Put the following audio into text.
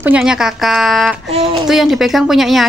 Punyanya kakak. Itu yang dipegang punyanya.